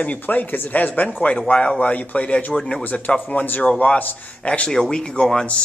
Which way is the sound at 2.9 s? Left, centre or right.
Left.